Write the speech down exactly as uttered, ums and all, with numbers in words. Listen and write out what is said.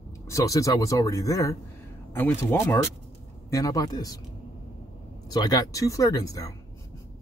So since I was already there, I went to Walmart and I bought this. So I got two flare guns now.